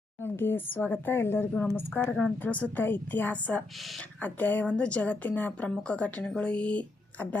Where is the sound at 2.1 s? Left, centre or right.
Centre.